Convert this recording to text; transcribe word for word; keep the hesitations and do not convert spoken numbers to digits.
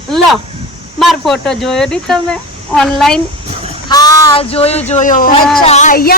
લો, મારો ફોટો જોયો નહીં તમે ઓનલાઈન? હા, જોયું જોયું. અચ્છા, અહીંયા.